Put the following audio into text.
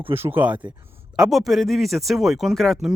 Букви шукати. Або передивіться цивой конкретно.